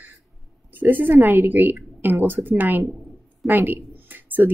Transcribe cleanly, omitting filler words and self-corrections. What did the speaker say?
So this is a 90-degree angle, so it's 90. So